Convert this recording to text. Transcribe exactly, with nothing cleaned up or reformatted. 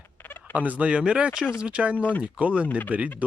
А незнайомі речі, звичайно, ніколи не беріть до.